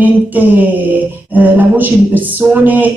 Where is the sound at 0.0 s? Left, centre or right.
Right.